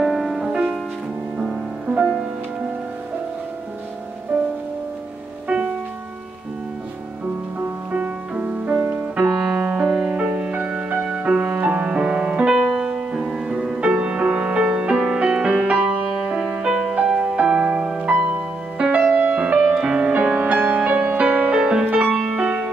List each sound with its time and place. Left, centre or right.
0.0 s music: centre
2.0 s music: right
5.5 s music: right
7.9 s music: right
8.7 s music: right
9.3 s music: centre
10.1 s music: right
11.9 s music: centre
13.7 s music: right
16.2 s music: centre
20.2 s music: right
22.3 s music: centre